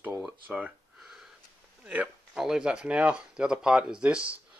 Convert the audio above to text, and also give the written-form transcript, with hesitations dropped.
Install it. So, yep, I'll leave that for now. The other part is this.